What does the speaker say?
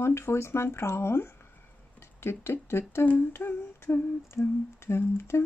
Und wo ist mein Braun?